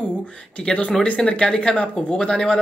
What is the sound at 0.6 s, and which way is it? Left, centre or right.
Speech, left.